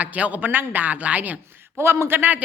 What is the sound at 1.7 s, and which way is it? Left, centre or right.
Speech, right.